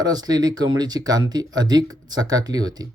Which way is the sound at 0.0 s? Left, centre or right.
Centre.